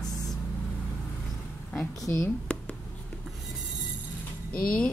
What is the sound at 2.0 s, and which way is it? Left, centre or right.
Speech, left.